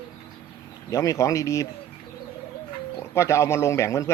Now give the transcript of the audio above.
เดี๋ยวมีของดีๆ ก็จะเอามาลงแบ่งเพื่อนๆ